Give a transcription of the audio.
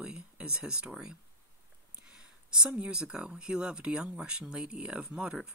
Is his story. Some years ago he loved a young Russian lady of moderate.